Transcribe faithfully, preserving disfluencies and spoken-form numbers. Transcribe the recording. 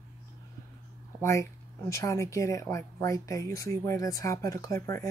Like, I'm trying to get it like right there. You see where the top of the clipper is?